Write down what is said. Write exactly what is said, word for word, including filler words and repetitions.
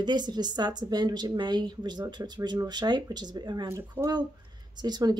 This, if it starts to bend, which it may, resort to its original shape, which is around a coil. So you just want to